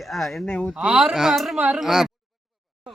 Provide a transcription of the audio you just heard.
எண்ணெய் ஊற்றி. அருமை அருமை அருமை.